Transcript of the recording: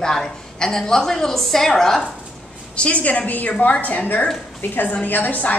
About it. And then lovely little Sarah, she's going to be your bartender because on the other side